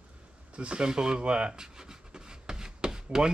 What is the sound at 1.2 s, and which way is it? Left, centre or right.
Rub, right.